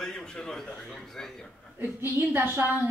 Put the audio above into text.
S-yim shi noi, da. Fiind așa.